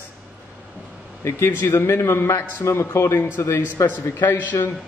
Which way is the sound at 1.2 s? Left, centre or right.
Left.